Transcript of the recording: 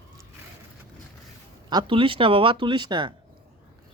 আর তুলিস না বাবা, তুলিস না।